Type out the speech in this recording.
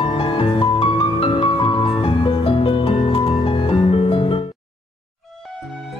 (no speech)